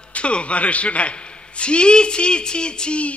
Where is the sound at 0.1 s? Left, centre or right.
Left.